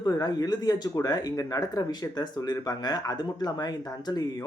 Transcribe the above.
எழுதியாச்சு கூட இங்க நடக்கிற விஷயத்த சொல்லியிருப்பாங்க. அது மட்டும் இல்லாம இந்த அஞ்சலியையும்.